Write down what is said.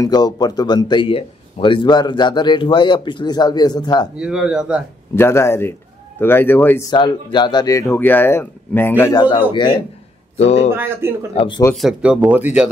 का ऊपर तो बनता ही है, मगर इस बार ज़्यादा रेट हुआ है या पिछले साल भी ऐसा था? इस बार ज़्यादा है, ज़्यादा है रेट। तो गाइस देखो इस साल ज़्यादा रेट हो गया है, महंगा ज़्यादा हो गया है। तो अब सोच सकते हो बहुत ही ज़्यादा।